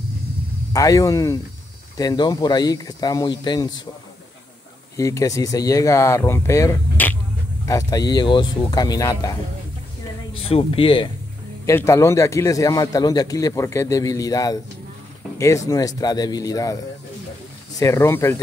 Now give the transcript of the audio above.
Hay un tendón por ahí que está muy tenso y que si se llega a romper, hasta allí llegó su caminata, su pie. El talón de Aquiles se llama el talón de Aquiles porque es debilidad, es nuestra debilidad. Se rompe el